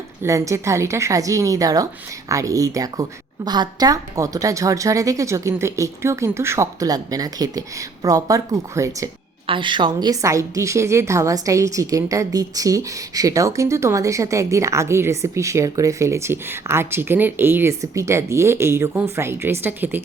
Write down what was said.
লাঞ্চের থালিটা সাজিয়ে নিয়ে দাঁড়াও। আর এই দেখো ভাতটা কতটা ঝরঝরে দেখেছো, কিন্তু একটুও কিন্তু শক্ত লাগবে না খেতে, প্রপার কুক হয়েছে। আর সঙ্গে সাইড ডিশে যে ধাবা স্টাইল চিকেনটা দিচ্ছি সেটাও কিন্তু তোমাদের সাথে একদিন আগেই রেসিপি শেয়ার করে ফেলেছি। আর চিকেনের এই রেসিপিটা দিয়ে এইরকম ফ্রাইড রাইসটা খেতে।